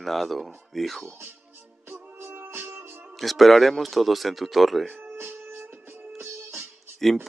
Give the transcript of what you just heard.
Dijo. Esperaremos todos en tu torre.